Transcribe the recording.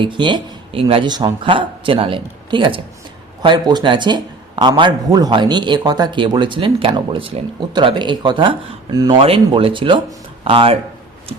দেখিয়ে ইংরাজি সংখ্যা চেনালেন। ঠিক আছে, ক্ষয়ের প্রশ্ন আছে, আমার ভুল হয়নি এ কথা কে বলেছিলেন, কেন বলেছিলেন? উত্তর হবে এই কথা নরেন বলেছিল। আর